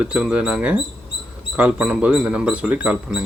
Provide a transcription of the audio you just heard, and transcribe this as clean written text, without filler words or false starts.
பிடிச்சிருந்ததுனாங்க கால் பண்ணும்போது இந்த நம்பர் சொல்லி கால் பண்ணுங்கள்.